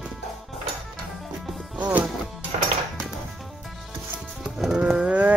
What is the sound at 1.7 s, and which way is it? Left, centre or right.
Music, right.